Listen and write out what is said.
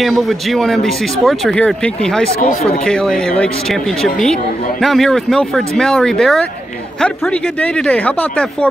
Campbell with G1 NBC Sports. We're here at Pinckney High School for the KLAA Lakes Championship meet. Now I'm here with Milford's Mallory Barrett. Had a pretty good day today. How about that